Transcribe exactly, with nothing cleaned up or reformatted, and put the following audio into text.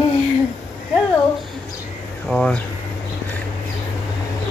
Hello. और।